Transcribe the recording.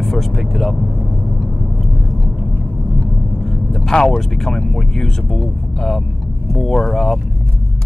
First picked it up. The power is becoming more usable, more.